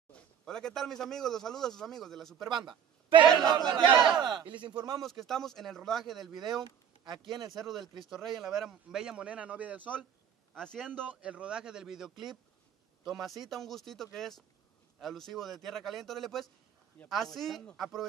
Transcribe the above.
Hola, ¿qué tal, mis amigos? Los saludo a sus amigos de la Superbanda Perla Plateada. Y les informamos que estamos en el rodaje del video aquí en el Cerro del Cristo Rey, en la Bella Morena Novia del Sol, haciendo el rodaje del videoclip Tomasita, un gustito que es alusivo de Tierra Caliente. Órale, pues, así aprovechando.